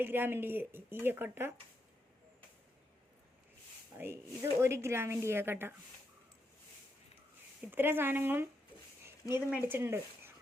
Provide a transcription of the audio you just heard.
ഗ്രാമിന്റെ ഈയക്കട്ട. ഇത് 1 ഗ്രാമിന്റെ ഈയക്കട്ട. ഇത്രയും സാധനങ്ങളും ഇനി ഇത് മേടിച്ചിട്ടുണ്ട്.